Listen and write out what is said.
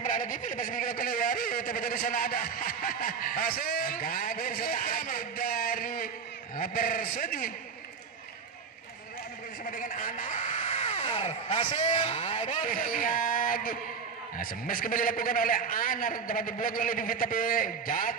Berada di lepas dilakukan oleh Wari, tapi dari sana ada hasil gagal sana dari Persegi bersama dengan Anar. Hasil lagi. Nah, smash kembali dilakukan oleh Anar, dapat diblok oleh Divi, tapi jatuh.